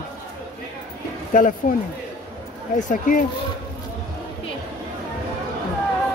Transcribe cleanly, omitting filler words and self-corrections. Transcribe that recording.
Telefone? É isso aqui? Aqui.